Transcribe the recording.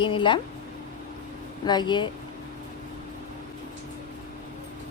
নিলাম, লাগিয়ে।